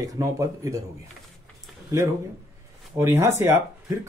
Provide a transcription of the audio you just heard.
9 पद इधर हो गया, क्लियर हो गया। और यहां से आप फिर।